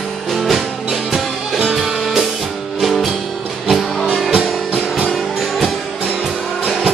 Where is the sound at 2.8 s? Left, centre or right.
Centre.